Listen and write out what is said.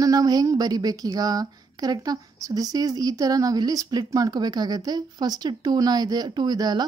ನಾವು ಹೆಂಗೆ ಬರಿಬೇಕೀಗ, ಕರೆಕ್ಟಾ? So this is ಈ ಥರ ನಾವಿಲ್ಲಿ ಸ್ಪ್ಲಿಟ್ ಮಾಡ್ಕೋಬೇಕಾಗತ್ತೆ. ಫಸ್ಟ್ ಟೂನ ಇದೆ, ಟೂ ಇದೆ ಅಲ್ಲ.